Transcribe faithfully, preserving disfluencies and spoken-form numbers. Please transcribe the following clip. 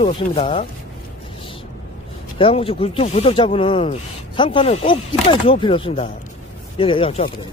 없습니다. 대한민국 유튜브 구독자분은 상판을 꼭 이빨 주울 필요 없습니다. 여기, 여기 좋아버려요.